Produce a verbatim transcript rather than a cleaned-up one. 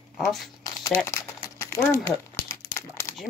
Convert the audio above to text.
Offset Worm Hooks by Jim.